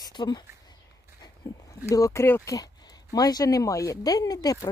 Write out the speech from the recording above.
Білокрилки майже немає. Де-не-де.